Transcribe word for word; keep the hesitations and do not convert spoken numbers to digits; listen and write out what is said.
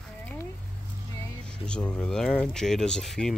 She's over there. Jade is a female.